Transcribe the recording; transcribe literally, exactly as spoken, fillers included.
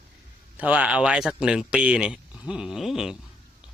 ถ้าว่าเอาไว้สักหนึ่งปีนี่อื้อหือ